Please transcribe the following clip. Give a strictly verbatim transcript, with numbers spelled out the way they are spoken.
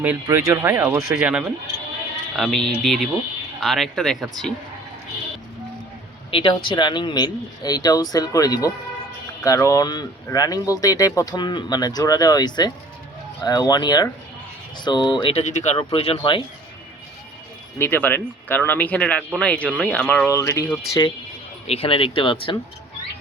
Mail প্রয়োজন হয় অবশ্যই জানাবেন, আমি দিয়ে দিব। আর একটা দেখাচ্ছি, এটা হচ্ছে রানিং মেল, এইটাও সেল করে দিব। কারণ রানিং বলতে এটাই প্রথম মানে জোড়া দেওয়া হয়েছে one year. So এটা যদি কারোর প্রয়োজন হয় নিতে পারেন, কারণ আমি এখানে রাখবো না এই জন্যই। আমার অলরেডি হচ্ছে এখানে দেখতে পাচ্ছেন।